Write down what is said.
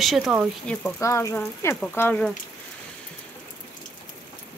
Się to ich nie pokażę, nie pokażę.